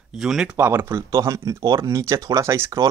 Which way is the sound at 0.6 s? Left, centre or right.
Right.